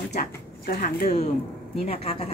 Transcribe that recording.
จากกระถางเดิมนี่นะคะกระถาง